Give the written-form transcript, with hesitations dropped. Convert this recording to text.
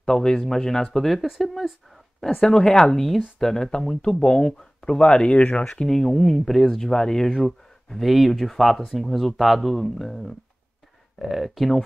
talvez imaginasse poderia ter sido, mas, né, sendo realista, né, tá muito bom pro varejo. Acho que nenhuma empresa de varejo veio de fato assim com resultado, né, que não